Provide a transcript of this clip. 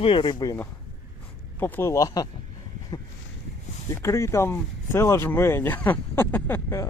Рибину. Поплила. Ікри там ціла жменя.